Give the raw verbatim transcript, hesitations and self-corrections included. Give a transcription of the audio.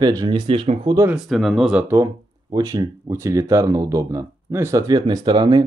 Опять же, не слишком художественно, но зато очень утилитарно удобно. Ну и с ответной стороны.